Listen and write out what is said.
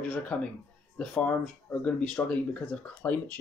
Are coming. The farms are going to be struggling because of climate change.